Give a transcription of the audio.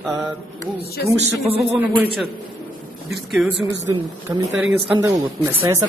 Бул кылмыш иши козголгону боюнча биртке өзүңүздүн комментарийиңиз кандай болот? Мындай саясат.